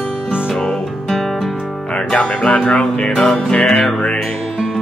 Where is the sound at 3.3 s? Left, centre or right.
Centre.